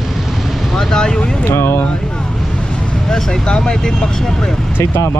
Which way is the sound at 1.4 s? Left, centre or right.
Left.